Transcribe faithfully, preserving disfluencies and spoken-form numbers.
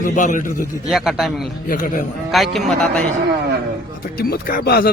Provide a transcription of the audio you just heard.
बारा लिटर दूध देते. एका टायमिंगला? एका टायमाला. काय किंमत आता ह्याची? आता किंमत काय बाजार.